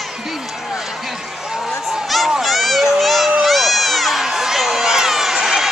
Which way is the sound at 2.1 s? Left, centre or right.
Centre.